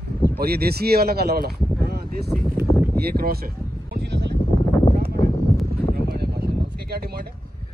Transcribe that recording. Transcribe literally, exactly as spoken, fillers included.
और ये देसी है वाला, काला वाला? हाँ, देसी। ये क्रॉस है। कौन सी नस्ल है? ब्राह्मण है, माशाल्लाह। उसके क्या डिमांड है?